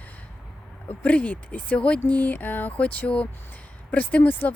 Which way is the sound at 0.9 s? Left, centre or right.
Left.